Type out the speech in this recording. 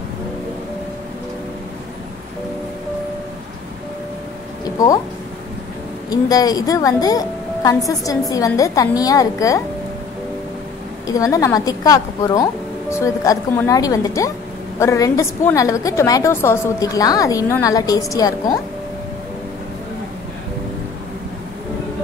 இப்போது இந்த இது வந்து கன்சிஸ்டன்சி வந்து தண்ணியாக இருக்குது. இது வந்து நம்ம திக்காக்க போகிறோம். ஸோ அதுக்கு முன்னாடி வந்துட்டு ஒரு 2 ஸ்பூன் அளவுக்கு டொமேட்டோ சாஸ் ஊற்றிக்கலாம். அது இன்னும் நல்லா டேஸ்டியாக இருக்கும்.